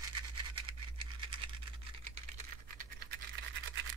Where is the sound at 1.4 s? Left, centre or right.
Right.